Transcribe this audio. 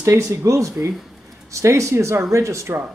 Stacy Goolsby. Stacy is our registrar.